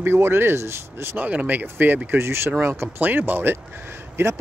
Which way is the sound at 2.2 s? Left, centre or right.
Right.